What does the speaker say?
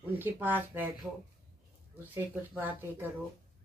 उनके पास बैठो, उससे कुछ बातें करो।